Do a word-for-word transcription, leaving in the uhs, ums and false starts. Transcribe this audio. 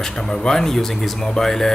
Customer one using his mobile.